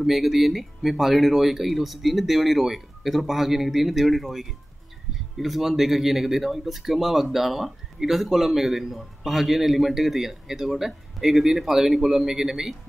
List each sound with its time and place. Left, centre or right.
0.0 s speech: centre